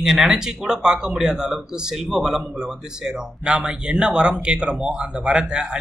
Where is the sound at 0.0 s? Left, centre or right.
Centre.